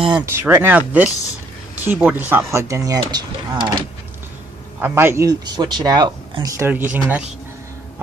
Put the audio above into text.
And right now this keyboard is not plugged in yet. I might switch it out instead of using this.